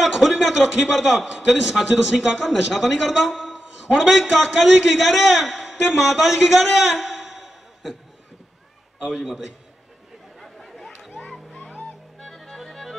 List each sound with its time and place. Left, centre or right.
0.0 s a man's voice: centre
9.1 s a man's voice: centre
10.4 s chatter: centre
11.5 s a sound: left
12.2 s music: centre